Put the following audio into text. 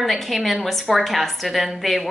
That came in was forecasted, and they